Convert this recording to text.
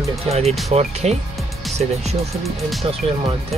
باعتيادي 4K. هسه نشوف التصوير مالته.